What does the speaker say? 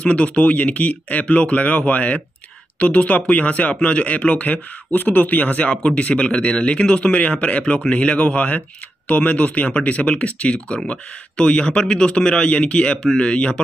उसमें दोस्तों यानी कि ऐप लॉक लगा हुआ है, तो दोस्तों आपको यहाँ से अपना जो ऐप लॉक है उसको दोस्तों यहाँ से आपको डिसेबल कर देना। लेकिन दोस्तों मेरे यहाँ पर ऐप लॉक नहीं लगा हुआ है, तो मैं दोस्तों यहाँ पर डिसेबल किस चीज़ को करूँगा। तो यहाँ पर भी दोस्तों मेरा यानी कि ऐप यहाँ पर।